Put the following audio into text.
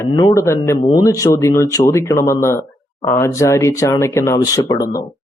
തന്നോട് തന്നെ 3 ചോദ്യങ്ങൾ ചോദിക്കണമെന്ന് ആചാര്യ ചാണക്യൻ ആവശ്യപ്പെടുന്നു.